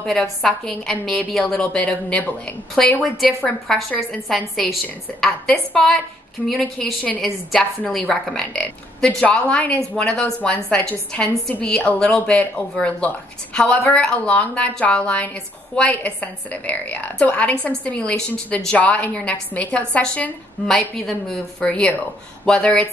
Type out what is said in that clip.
Bit of sucking and maybe a little bit of nibbling. Play with different pressures and sensations. At this spot, communication is definitely recommended. The jawline is one of those ones that just tends to be a little bit overlooked. However, along that jawline is quite a sensitive area. So adding some stimulation to the jaw in your next makeout session might be the move for you. Whether it's